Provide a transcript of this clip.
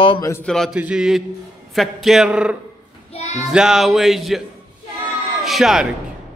استراتيجية فكر، زاوج، شارك.